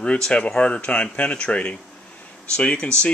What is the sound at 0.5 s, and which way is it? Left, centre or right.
Speech, centre.